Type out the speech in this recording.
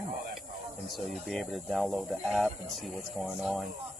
And so you'll be able to download the app and see what's going on.